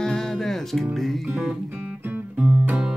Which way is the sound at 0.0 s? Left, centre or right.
Centre.